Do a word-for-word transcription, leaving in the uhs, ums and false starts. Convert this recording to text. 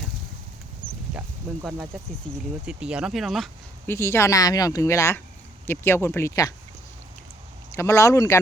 ก็เบิ่งก่อนว่าจักสิสีหรือว่าสิเตียวเนาะพี่น้องเนาะวิธีชาวนาพี่น้องถึงเวลาเก็บเกี่ยวผลผลิตค่ะ ก็มารอลุ้นกัน